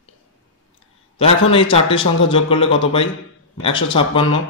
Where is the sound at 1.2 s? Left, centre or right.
Centre.